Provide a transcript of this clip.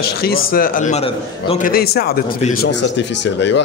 تشخيص المرض، donc هذا يساعد الطبيب. Intelligence artificielle، أيوه.